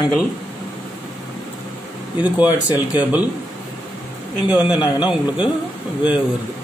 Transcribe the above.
Angle, இது coaxial cable. இங்கே வந்து என்னாங்கன்னா உங்களுக்கு வேவ் வருது.